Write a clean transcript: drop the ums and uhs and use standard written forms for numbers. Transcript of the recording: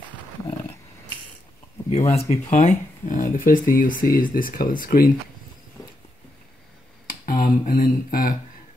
Your Raspberry Pi. The first thing you'll see is this colored screen, and then.